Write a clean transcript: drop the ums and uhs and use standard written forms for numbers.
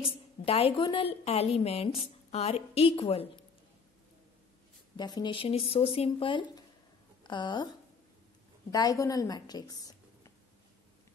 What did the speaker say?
Diagonal elements are equal. Definition is so simple. A diagonal matrix.